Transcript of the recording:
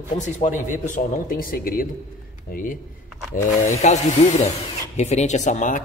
Como vocês podem ver, pessoal, não tem segredo aí. Em caso de dúvida referente a essa máquina,